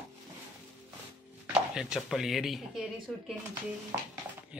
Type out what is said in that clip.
एक चप्पल ये रही, एक ये रही सूट के नीचे।